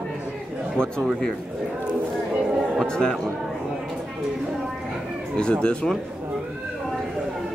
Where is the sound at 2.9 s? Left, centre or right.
Centre.